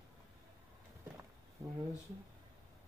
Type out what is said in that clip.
Adesso.